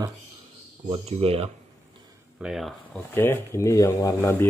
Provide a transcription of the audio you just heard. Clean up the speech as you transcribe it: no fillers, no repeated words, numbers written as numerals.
Kuat juga ya Lea. Oke, ini yang warna biru.